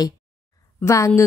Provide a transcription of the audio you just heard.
Và ngừng.